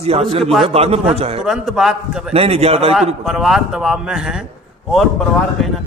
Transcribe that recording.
जो है बाद में पहुंचा है। तुरंत बात कर रहे नहीं, 11 तारीख को। परिवार दबाव में है और परिवार कहीं ना।